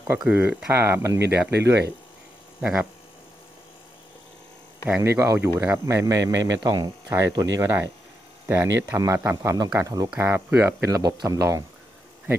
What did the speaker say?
ก็คือถ้ามันมีแดดเรื่อยๆ นะครับ แผงนี้ก็เอาอยู่นะครับไม่ต้องใช้ตัวนี้ก็ได้ แต่อันนี้ทำมาตามความต้องการของลูกค้าเพื่อเป็นระบบสำรอง ให้